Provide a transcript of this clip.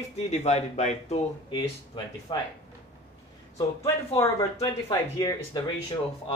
50 divided by 2 is 25. So 24 over 25 here is the ratio of